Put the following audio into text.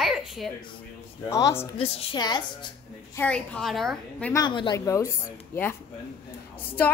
Pirate ship. Awesome. This chest. Harry Potter. My mom would like those. Yeah. Star.